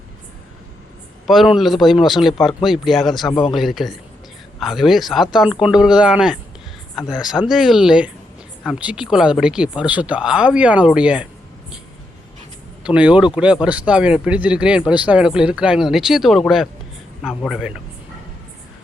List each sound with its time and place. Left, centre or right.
1.3 s speech: centre
3.2 s speech: centre
3.5 s speech: centre
12.8 s speech: centre